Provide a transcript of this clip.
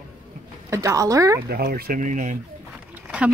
A dollar? $1.79. How